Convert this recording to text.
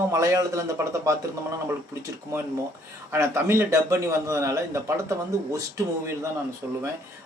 மலையாளத்தில் இந்த படத்தை பார்த்துருந்தோம்னா நம்மளுக்கு பிடிச்சிருக்குமோ என்னமோ. ஆனால் தமிழில் டப் பண்ணி வந்ததுனால இந்த படத்தை வந்து ஒஸ்ட்டு மூவின்னு தான் நான் சொல்லுவேன்.